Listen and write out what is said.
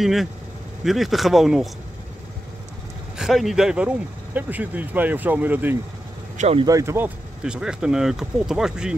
Die ligt er gewoon nog. Geen idee waarom. Hebben ze er iets mee of zo met dat ding? Ik zou niet weten wat. Het is toch echt een kapotte wasmachine.